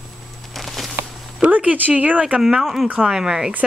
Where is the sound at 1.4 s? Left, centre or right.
Right.